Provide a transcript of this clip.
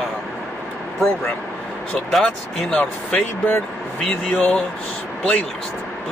program. So that's in our favorite videos playlist.